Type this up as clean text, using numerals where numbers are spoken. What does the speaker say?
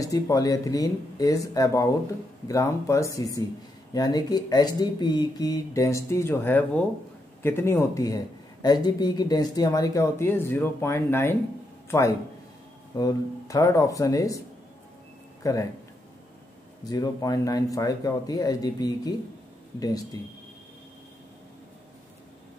Polyethylene is about gram per cc, यानी कि HDPE की डेंसिटी जो है वो कितनी होती है। HDPE की डेंसिटी हमारी क्या होती है, 0.95। तो third option is correct. 0.95 क्या होती है HDPE की डेंसिटी।